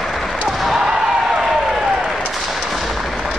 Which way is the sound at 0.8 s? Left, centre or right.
Centre.